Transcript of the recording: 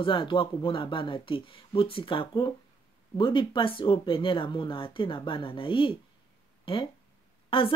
Oza na droit komona bana te. Botikako, boyebi mpasi oyo Peniel amonaka te na bana na ye, hein? Aza.